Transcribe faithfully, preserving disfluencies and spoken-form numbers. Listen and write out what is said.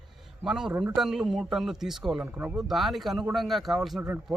మనం రెండు టన్నులు మూడు టన్నులు తీసుకోవాలనుకున్నప్పుడు దానికి అనుగుణంగా కావాల్సినటువంటి.